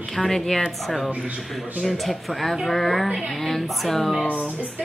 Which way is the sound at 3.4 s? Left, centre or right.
Centre.